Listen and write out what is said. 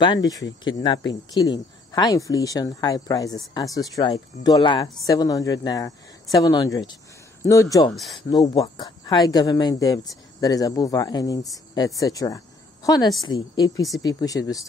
Banditry, kidnapping, killing, high inflation, high prices, ASUU strike, dollar 700 naira, 700. No jobs, no work, high government debt that is above our earnings, etc. Honestly, APC people should be